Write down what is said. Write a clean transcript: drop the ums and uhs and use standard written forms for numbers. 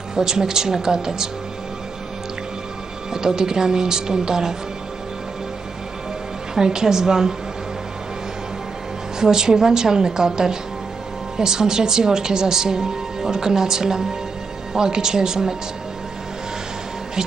Ոչ մեկ չնկատեց։ Հետո Տիգրանը ինձ տուն տարավ։ Այ քեզ բան։ Ոչ մի բան չեմ նկատել։ Ես խնդրեցի, որ քեզ ասի, որ գնացել եմ։ Ուղղակի չէի ուզում այդ։